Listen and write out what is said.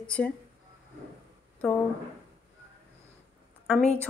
তো আমি।